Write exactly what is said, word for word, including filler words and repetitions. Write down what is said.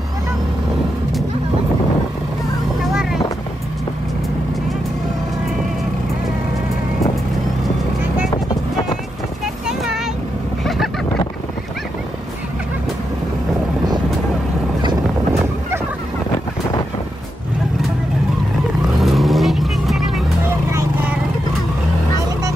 Sa Waray. Nandyan si Miss Girl. Miss Girl, say hi! May lisensya naman po yung driver. May lisensya.